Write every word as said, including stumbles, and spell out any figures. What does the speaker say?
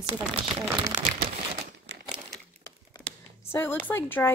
See if I can show you. So it looks like dry